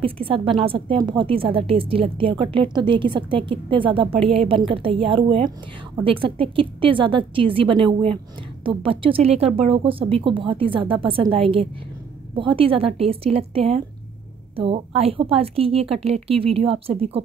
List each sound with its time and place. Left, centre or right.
0.0 s a woman's voice: centre